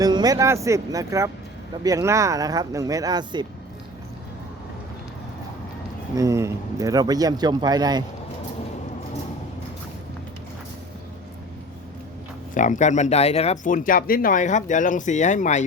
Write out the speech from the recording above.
1 เมตร 50นะครับระเบียงหน้านะครับ1 เมตร 50นี่เดี๋ยวเราไปเยี่ยมชมภายใน สามขั้นบันไดนะครับฝุ่นจับนิดหน่อยครับ เดี๋ยวลงสีให้ใหม่